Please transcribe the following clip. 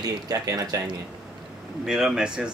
लिए क्या कहना चाहेंगे? मेरा मैसेज।